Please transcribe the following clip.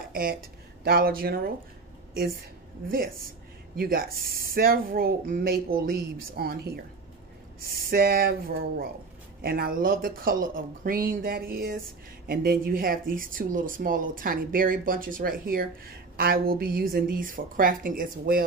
At Dollar General is this. You got several maple leaves on here. Several. And I love the color of green that is. And then you have these two little small little tiny berry bunches right here. I will be using these for crafting as well.